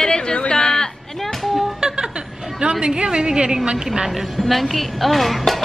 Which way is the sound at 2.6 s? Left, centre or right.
Right.